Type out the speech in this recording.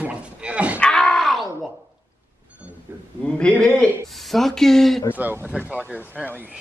Ow! Pee. Suck it. So a TikTok is apparently you